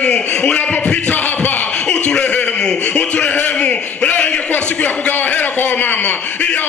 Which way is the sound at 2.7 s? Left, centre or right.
Left.